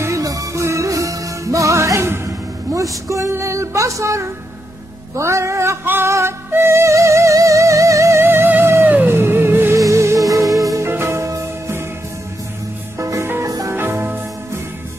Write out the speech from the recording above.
مع إن مش كل البشر فرحانين.